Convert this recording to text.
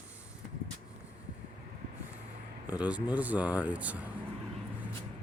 Розмерзаються.